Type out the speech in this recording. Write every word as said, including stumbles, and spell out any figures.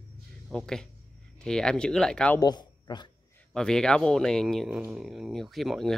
Ok, thì em giữ lại cái áo bô rồi, bởi vì cái áo bô này nhiều, nhiều khi mọi người.